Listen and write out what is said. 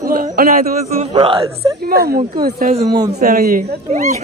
On a trop souffrance. Il m'a manqué au 16 mois, sérieux.